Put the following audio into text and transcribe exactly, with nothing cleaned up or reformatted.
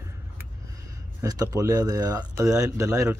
Esta polea de, de, del aire.